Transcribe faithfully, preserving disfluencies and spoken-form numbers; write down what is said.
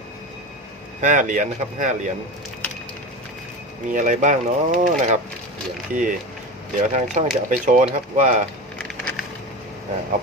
ห้าเหรียญนะครับห้าเหรียญ มีอะไรบ้างเนาะนะครับ เหรียญที่เดี๋ยวทางช่องจะเอาไปโชว์นะครับว่า อ่าเอา